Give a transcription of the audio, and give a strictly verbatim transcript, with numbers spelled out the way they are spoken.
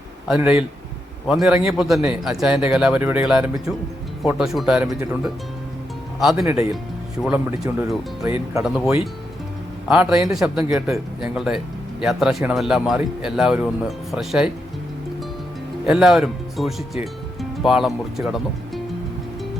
അതിനിടയിൽ വന്നിറങ്ങിയപ്പോൾ തന്നെ അച്ചായന്റെ കലാപരിപാടികൾ ആരംഭിച്ചു. ഫോട്ടോഷൂട്ട് ആരംഭിച്ചിട്ടുണ്ട്. അതിനിടയിൽ ശൂളം പിടിച്ചുകൊണ്ടൊരു ട്രെയിൻ കടന്നുപോയി. ആ ട്രെയിനിന്റെ ശബ്ദം കേട്ട് ഞങ്ങളുടെ യാത്രാക്ഷീണമെല്ലാം മാറി. എല്ലാവരും ഒന്ന് ഫ്രഷായി. എല്ലാവരും സൂക്ഷിച്ച് പാളം മുറിച്ച് കടന്നു.